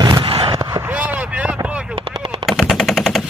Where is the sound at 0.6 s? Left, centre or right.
Right.